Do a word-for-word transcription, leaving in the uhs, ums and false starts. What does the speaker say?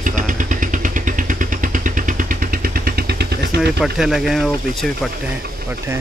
इसमें भी पट्टे लगे हैं, वो पीछे भी पट्टे हैं पट्टे हैं।